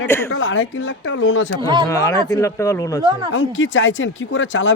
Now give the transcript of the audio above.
Total 2.5-3 lakh টাকা loan আছে আপনার? হ্যাঁ, 2.5-3 লাখ টাকা লোন আছে। এখন কি চাইছেন, কি করে চালাবেন?